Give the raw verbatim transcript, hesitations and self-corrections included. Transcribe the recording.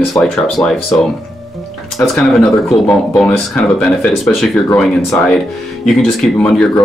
Flytrap's life. So that's kind of another cool bonus, kind of a benefit, especially if you're growing inside. You can just keep them under your grow.